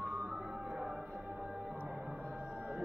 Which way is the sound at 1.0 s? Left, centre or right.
Right.